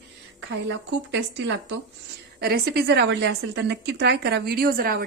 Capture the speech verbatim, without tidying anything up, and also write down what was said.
खायला खूप टेस्टी लागतो. रेसिपी जर आवडली असेल तर नक्की ट्राय करा. व्हिडिओ जर आवडला.